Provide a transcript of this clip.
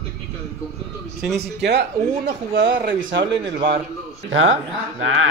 Si ni siquiera hubo una jugada revisable en el VAR. ¿Ah? Nah.